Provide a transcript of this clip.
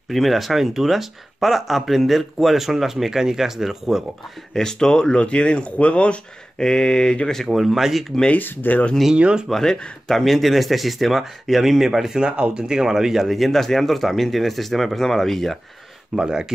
Primeras aventuras para aprender cuáles son las mecánicas del juego. Esto lo tienen juegos, yo que sé, como el Magic Maze de los niños, ¿vale? También tiene este sistema y a mí me parece una auténtica maravilla. Leyendas de Andor también tiene este sistema, me parece una maravilla. Vale, aquí.